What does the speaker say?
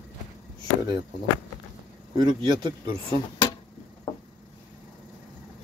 Şöyle yapalım. Kuyruk yatık dursun.